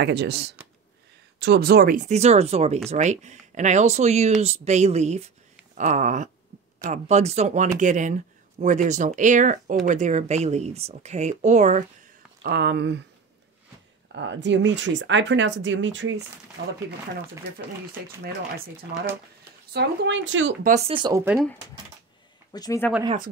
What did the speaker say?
Packages to Absorbies. These are Absorbies, right? And I also use bay leaf. Bugs don't want to get in where there's no air or where there are bay leaves, okay? Or Diometres. I pronounce it Diometres. Other people pronounce it differently. You say tomato, I say tomato. So I'm going to bust this open, which means I'm going to have to